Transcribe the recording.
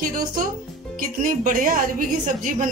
दोस्तों कितनी बढ़िया अरबी की सब्जी बन।